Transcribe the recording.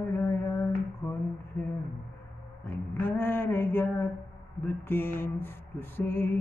I am concerned, I'm glad I got the chance to say.